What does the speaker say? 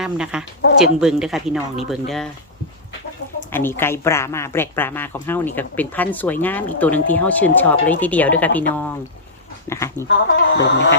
ามนะคะ จึงเบิงเด้อค่ะพี่น้องนี่เบิงเด้อ อันนี้ไก่บรามาแบล็กบรามาของเฮานี่ก็เป็นพันธุ์สวยงามอีกตัวหนึ่งที่เฮาชื่นชอบเลยทีเดียวเด้อค่ะพี่น้อง นะคะ นี่เบิงนะคะ